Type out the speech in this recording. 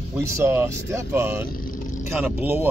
We saw Stefan kind of blow